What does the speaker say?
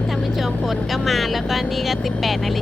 ท่านผู้ชมผลก็มาแล้วก็นี่ก็ 18นาฬิ